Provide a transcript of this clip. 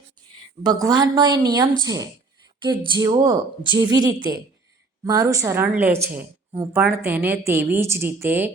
ભગવાનનો એ નિયમ છે કે જેઓ જેવી રીતે મારું શરણ લે છે, હું પણ તેને તેવી જ રીતે.